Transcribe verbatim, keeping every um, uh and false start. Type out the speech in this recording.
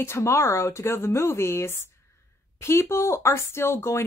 Tomorrow to go to the movies, people are still going.